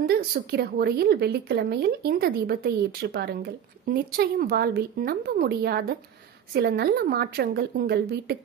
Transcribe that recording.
சுக்கிர ஹோரையில் வெள்ளிக்கிழமையில் இந்த தீபத்தை ஏற்றி பாருங்கள். நிச்சயம் வாழ்வில் நம்ப முடியாத சில நல்ல மாற்றங்கள் உங்கள் வீட்டுக்கு.